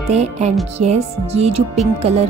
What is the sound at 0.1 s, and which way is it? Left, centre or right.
Speech, centre.